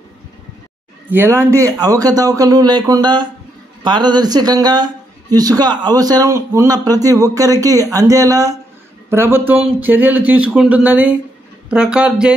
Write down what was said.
ఎలాంటి అవకతవకలు లేకుండా పారదర్శకంగా ఇసుక అవసరం ఉన్న ప్రతి ఒక్కరికి అందేలా ప్రభుత్వం చర్యలు తీసుకుంటుందని ప్రఖర్ జైన్.